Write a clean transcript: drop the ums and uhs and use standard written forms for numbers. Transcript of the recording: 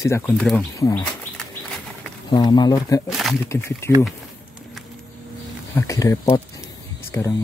Cah Gondrong. Nah, lama lor gak bikin video, lagi repot. Sekarang.